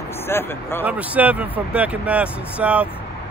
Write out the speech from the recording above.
7, bro. Number 7 from Beck and Masten South.